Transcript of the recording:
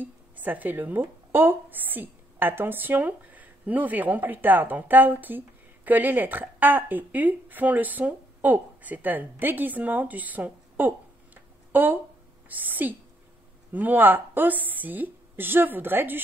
Ça fait le mot aussi. Attention, nous verrons plus tard dans Taoki que les lettres A et U font le son O. C'est un déguisement du son O. Aussi. Moi aussi, je voudrais du